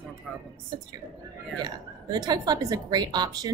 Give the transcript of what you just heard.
More problems. That's true. Yeah. But the TugFlap is a great option.